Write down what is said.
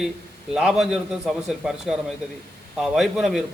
లాభం జరుగుతుంది, సమస్యలు పరిష్కారం అవుతుంది. ఆ వైపున మీరు.